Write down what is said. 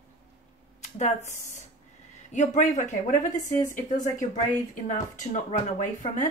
That's... You're brave, okay, whatever this is, it feels like you're brave enough to not run away from it.